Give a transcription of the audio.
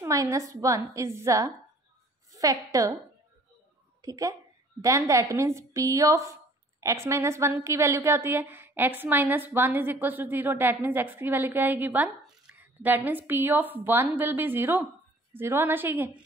Minus 1 is a factor, ठीक है, then that means p of x minus 1 की value क्या होती है, x minus 1 is equal to 0, that means x की वैल्यू क्या आएगी 1, that means p of 1 will be 0, 0 आना चाहिए।